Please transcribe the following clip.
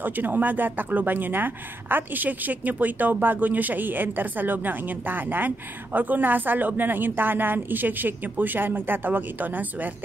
8 ng umaga, takluban nyo na at i-shake-shake nyo po ito bago nyo siya i-enter sa loob ng inyong tahanan. Or kung nasa loob na ng inyong tahanan, i-shake-shake nyo po siya, magtatawag ito ng swerte.